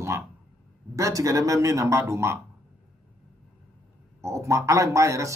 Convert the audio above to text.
Ma bɛɛ tigɛlen bɛ min na, n b'a d'o ma. O tuma Ala in b'a yɛrɛ.